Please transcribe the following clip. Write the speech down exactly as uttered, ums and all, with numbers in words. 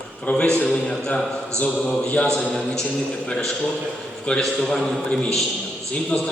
Про виселення та зобов'язання не чинити перешкод в користуванні приміщенням. Згідно з